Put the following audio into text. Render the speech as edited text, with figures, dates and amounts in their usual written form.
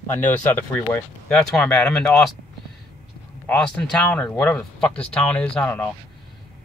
On the other side of the freeway. That's where I'm at. I'm in Austintown or whatever the fuck this town is. I don't know.